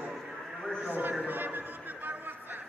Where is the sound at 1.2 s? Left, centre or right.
Right.